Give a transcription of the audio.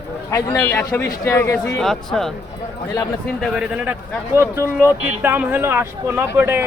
সাইজিনা 120 টাকা কেজি। আচ্ছা। তাহলে আপনি চিন্তা করে দেন, এটা কচুর লতির দাম হলো 90 টাকা।